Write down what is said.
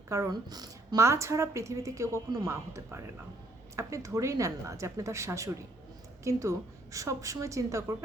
কারণ মা ছাড়া পৃথিবীতে কেউ কখনো মা হতে পারে না। আপনি ধরেই নেন না যে আপনি তার শাশুড়ি, কিন্তু সবসময় চিন্তা করবেন।